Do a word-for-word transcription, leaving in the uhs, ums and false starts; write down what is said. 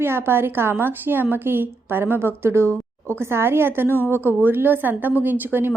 వ్యాపారి కామాక్షి అమ్మకి పరమభక్తుడు. ఒకసారి అతను ఒక ఊరిలో సంత ముగించుకొని.